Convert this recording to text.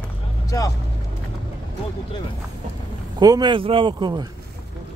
Ćao. Koliko treba? Kume, zdravo kume.